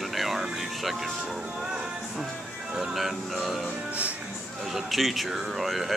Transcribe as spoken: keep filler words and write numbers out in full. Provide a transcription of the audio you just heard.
In the Army, Second World War. And then uh, as a teacher, I